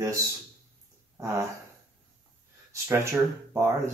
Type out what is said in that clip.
This stretcher bar.